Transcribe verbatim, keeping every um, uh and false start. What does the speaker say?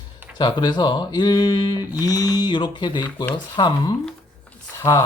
자, 그래서 일, 이 이렇게 돼 있고요. 삼, 사.